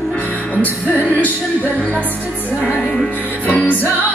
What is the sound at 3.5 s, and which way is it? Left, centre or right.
Music, left.